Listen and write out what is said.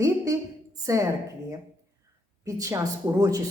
Церкві. Під час урочистого